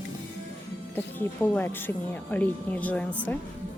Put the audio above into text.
Такі полегшені літні джинси.